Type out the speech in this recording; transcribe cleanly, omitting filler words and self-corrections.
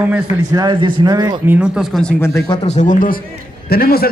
Gómez, felicidades, 19 minutos con 54 segundos. Tenemos el